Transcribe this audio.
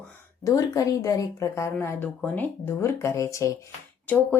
દૂર કરી દરેક પ્રકારના દુઃખોને દૂર કરે છે. જો કોઈ